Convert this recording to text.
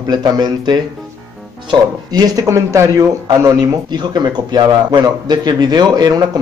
Completamente solo. Y este comentario anónimo dijo que me copiaba, bueno, de que el video era una